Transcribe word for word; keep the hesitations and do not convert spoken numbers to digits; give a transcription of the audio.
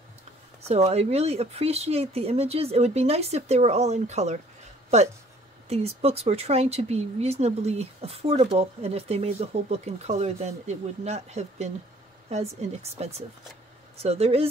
So I really appreciate the images. It would be nice if they were all in color, but these books were trying to be reasonably affordable, and if they made the whole book in color, then it would not have been as inexpensive. So there is